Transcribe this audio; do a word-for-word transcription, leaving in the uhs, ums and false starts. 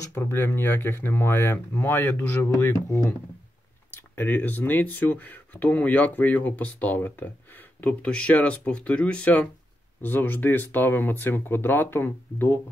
Проблем ніяких немає. Має дуже велику різницю в тому, як ви його поставите. Тобто, ще раз повторюся, завжди ставимо цим квадратом до.